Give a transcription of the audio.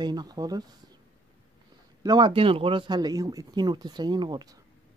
باينة خالص. لو عدينا الغرز هنلاقيهم 92 غرزة.